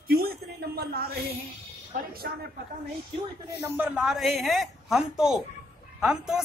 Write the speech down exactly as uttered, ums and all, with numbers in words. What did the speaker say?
क्यों इतने नंबर ला रहे हैं, परीक्षा में पता नहीं क्यों इतने नंबर ला रहे हैं। हम तो हम तो।